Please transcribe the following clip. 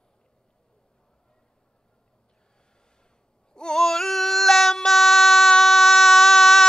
كلما.